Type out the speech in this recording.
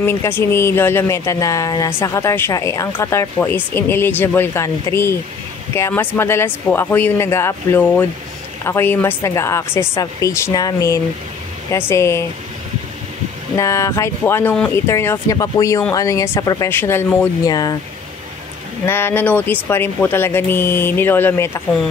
Kasi ni Lolo Meta na nasa Qatar siya, eh ang Qatar po is ineligible country. Kaya mas madalas po ako yung nag-upload, ako yung mas nag-access sa page namin kasi na kahit po anong i-turn off niya pa po yung ano niya sa professional mode niya, na na-notice pa rin po talaga ni Lolo Meta kung